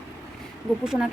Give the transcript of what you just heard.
গোপুসোনাকে।